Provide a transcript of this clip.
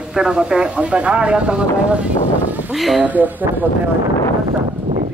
手のご提案、本当にありがとうございます。予定をご提案をいただきました。